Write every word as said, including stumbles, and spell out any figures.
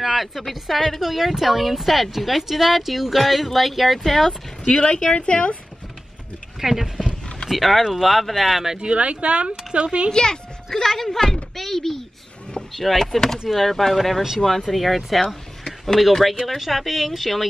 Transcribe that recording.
Not, so we decided to go yard sailing instead. Do you guys do that? Do you guys like yard sales? Do you like yard sales? Kind of. Do, I love them. Do you like them, Sophie? Yes, because I can find babies. She likes it because we let her buy whatever she wants at a yard sale. When we go regular shopping, she only